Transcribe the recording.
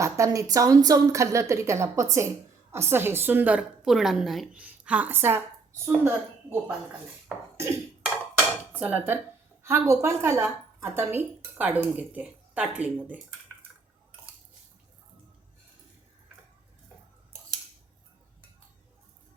दातांनी चावून चावून खाल्लं तरी त्याला पचेल असं हे सुंदर पूर्णान्न आहे. हा असा सुंदर गोपालकाला आहे. चला तर हा गोपालकाला आता मी काढून घेते ताटलीमध्ये.